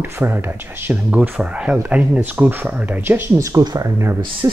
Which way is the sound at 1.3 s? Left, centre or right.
Centre.